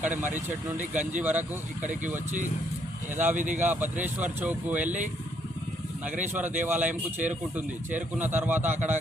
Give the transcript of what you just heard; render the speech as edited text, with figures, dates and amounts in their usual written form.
ఇక్కడ మర్రి చెట్టు నుండి గంజి వరకు ఇక్కడికి వచ్చి యథావిధిగా భద్రేశ్వర్ చౌక్ వెళ్ళి నగరేశ్వర దేవాలయంకు చేరుకుంటుంది. చేరుకున్న తర్వాత అక్కడ